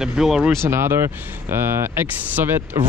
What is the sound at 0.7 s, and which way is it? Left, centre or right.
Speech, right.